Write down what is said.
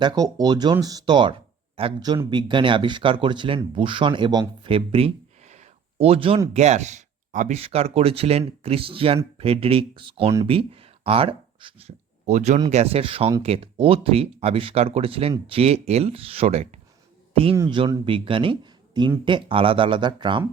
দেখো, ওজোন স্তর একজন বিজ্ঞানী আবিষ্কার করেছিলেন বুশন এবং ফেব্রি। ওজোন গ্যাস আবিষ্কার করেছিলেন ক্রিশ্চিয়ান ফ্রেডরিক স্কনবি। আর ওজোন গ্যাসের সংকেত O3 আবিষ্কার করেছিলেন JL সোরেট। তিনজন বিজ্ঞানী তিনটে আলাদা আলাদা টার্ম।